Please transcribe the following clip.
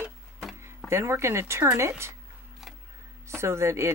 Then we're going to turn it so that it